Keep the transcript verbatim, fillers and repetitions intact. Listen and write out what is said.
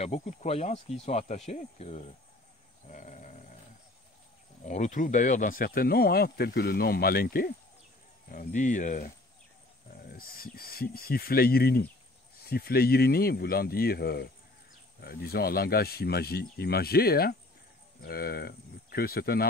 Il y a beaucoup de croyances qui y sont attachées, que euh, on retrouve d'ailleurs dans certains noms, hein, tels que le nom Malinké. On dit euh, Sifle Yirini. Sifle Yirini voulant dire, euh, euh, disons en langage imagé, imagé hein, euh, que c'est un